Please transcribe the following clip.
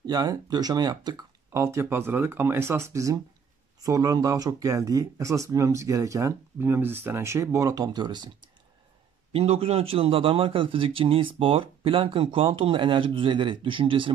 Yani döşeme yaptık, altyapı hazırladık ama esas bizim soruların daha çok geldiği, esas bilmemiz gereken, bilmemiz istenen şey Bohr atom teorisi. 1913 yılında Danimarkalı fizikçi Niels Bohr, Planck'ın kuantumlu enerji düzeyleri düşüncesini